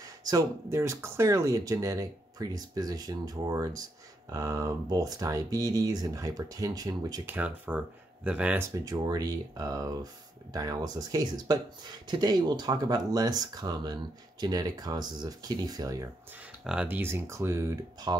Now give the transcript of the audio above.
So there's clearly a genetic predisposition towards both diabetes and hypertension, which account for the vast majority of dialysis cases. But today we'll talk about less common genetic causes of kidney failure. These include